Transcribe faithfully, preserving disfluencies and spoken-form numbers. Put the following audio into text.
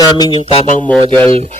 Namin yung tamang model.